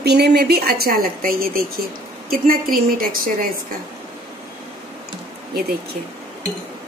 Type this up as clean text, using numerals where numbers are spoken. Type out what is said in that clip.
पीने में भी अच्छा लगता है। ये देखिए कितना क्रीमी टेक्सचर है इसका, ये देखिए।